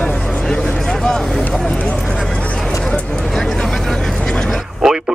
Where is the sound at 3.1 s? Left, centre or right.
Centre.